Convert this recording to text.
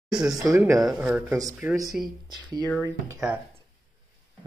This is Luna, our conspiracy theory cat.